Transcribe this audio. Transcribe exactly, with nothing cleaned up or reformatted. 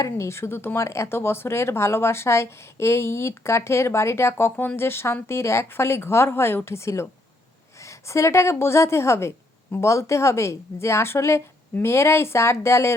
পারিনি, শুধু তোমার এত বছরের ভালোবাসায় এই ইট কাঠের বাড়িটা কখন যে শান্তির এক ফালি ঘর হয়ে উঠেছিল। ছেলেটাকে বোঝাতে হবে, বলতে হবে যে আসলে মেয়েরাই চার দেয়ালের।